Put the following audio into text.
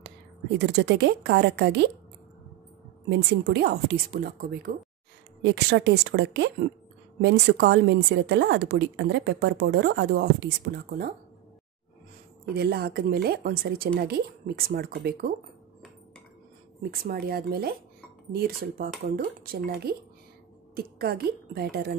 ಇದ್ರ ಜೊತೆಗೆ ಖಾರಕ್ಕಾಗಿ ಮೆಣಸಿನ ಪುಡಿ half tea spoon ಹಾಕ್ಕೋಬೇಕು. ಎಕ್ಸ್ಟ್ರಾ ಟೇಸ್ಟ್ ಕೊಡೋಕ್ಕೆ ಮೆಣಸು, ಕಾಲು ಮೆಣಸು ಇರುತ್ತಲ್ಲ ಅದು ಪುಡಿ, ಅಂದರೆ ಪೆಪ್ಪರ್ ಪೌಡರು, ಅದು half tea spoon ಹಾಕೋಣ. ಇದೆಲ್ಲ ಹಾಕಿದ್ಮೇಲೆ ಒಂದ್ಸರಿ ಚೆನ್ನಾಗಿ ಮಿಕ್ಸ್ ಮಾಡ್ಕೋಬೇಕು. ಮಿಕ್ಸ್ ಮಾಡಿ ಆದಮೇಲೆ ನೀರು ಸ್ವಲ್ಪ ಹಾಕ್ಕೊಂಡು ಚೆನ್ನಾಗಿ ತಿಕ್ಕಾಗಿ ಬ್ಯಾಟರನ್ನು.